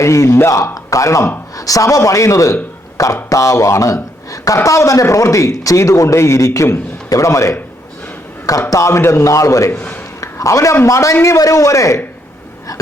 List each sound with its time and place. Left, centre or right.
0.0 s a man's voice: left
8.7 s a man's voice: left
9.7 s a man's voice: left
10.2 s a sound: left
10.8 s a man's voice: left
11.3 s a man's voice: left